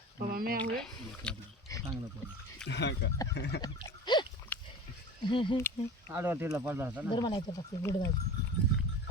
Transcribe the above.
बाबा मी होय. चांगलं पण. आडवा तिला पडला होता ना. दर म्हणायचं फक्त गुड बाय.